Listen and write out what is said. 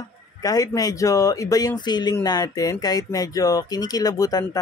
Kahit medyo iba yung feeling natin, kahit medyo kinikilabutan.